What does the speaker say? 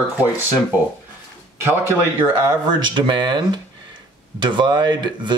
Quite simple. Calculate your average demand, divide the